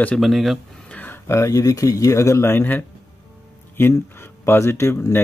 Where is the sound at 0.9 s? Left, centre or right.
Left.